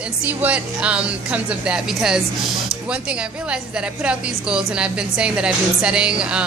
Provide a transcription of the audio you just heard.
And see what comes of that, because one thing I realized is that I put out these goals, and I've been saying that I've been setting